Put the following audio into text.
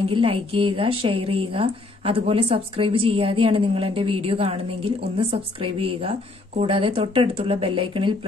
Like ചെയ്യുക, share ചെയ്യുക. അതുപോലെ സബ്സ്ക്രൈബ് ചെയ്യാതെയാണ് നിങ്ങൾ എന്റെ വീഡിയോ കാണുന്നെങ്കിൽ ഒന്ന് സബ്സ്ക്രൈബ് ചെയ്യുക. കൂടാതെ തൊട്ടടുത്തുള്ള ബെല്ലൈക്കണിൽ